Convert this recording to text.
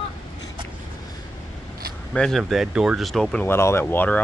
Imagine if that door just opened and let all that water out.